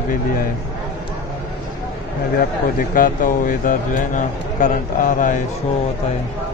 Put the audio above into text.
भी लिया है। मैं भी आपको दिखाता हूँ, इधर जो है ना करंट आ रहा है, शो होता है।